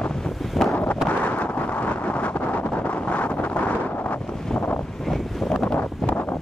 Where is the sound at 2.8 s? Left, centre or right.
Left.